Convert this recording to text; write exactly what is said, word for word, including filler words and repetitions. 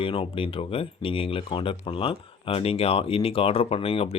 வேணும் அப்படின்றவங்க நீங்கள் எங்களை காண்டாக்ட் பண்ணலாம். நீங்கள் இன்றைக்கி ஆர்டர் பண்ணுறீங்க அப்படி.